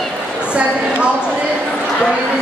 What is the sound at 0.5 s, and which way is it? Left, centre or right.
Speech, centre.